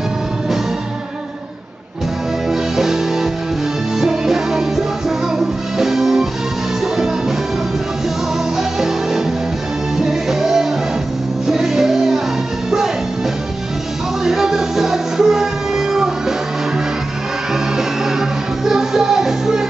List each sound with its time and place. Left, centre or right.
2.5 s music: centre
8.5 s music: centre
14.2 s music: centre
18.7 s music: centre